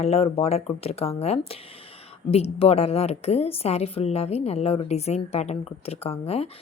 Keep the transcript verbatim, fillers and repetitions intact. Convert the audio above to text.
நல்ல ஒரு பார்டர் கொடுத்துருக்காங்க. பிக் பார்டர் தான் இருக்குது. சாரீ ஃபுல்லாகவே நல்ல ஒரு டிசைன் பேட்டர்ன் கொடுத்துருக்காங்க.